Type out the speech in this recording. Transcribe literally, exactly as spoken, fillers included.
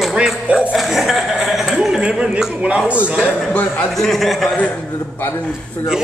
Ran off. You remember, nigga, when I was there, but I didn't. I didn't. I didn't figure out.